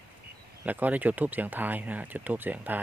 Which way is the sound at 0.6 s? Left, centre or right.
Centre.